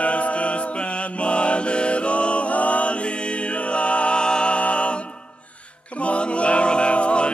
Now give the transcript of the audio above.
To spend my little honey lamb. Come on along.